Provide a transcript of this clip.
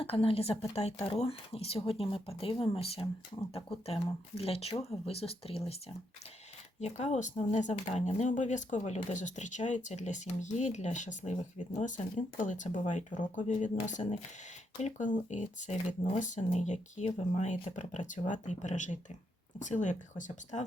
На каналі Запитай Таро, і сьогодні ми подивимося таку тему: для чого ви зустрілися? Яке основне завдання? Не обов'язково люди зустрічаються для сім'ї, для щасливих відносин. Інколи це бувають урокові відносини, інколи це відносини, які ви маєте пропрацювати і пережити. В силу якихось обставин.